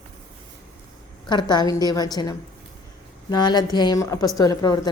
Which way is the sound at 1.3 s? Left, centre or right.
Centre.